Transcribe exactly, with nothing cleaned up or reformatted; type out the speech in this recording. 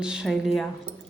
ಶೈಲಿಯ.